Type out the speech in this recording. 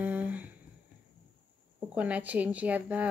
Uko na change ya thao?